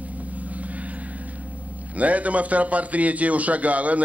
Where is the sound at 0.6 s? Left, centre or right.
Right.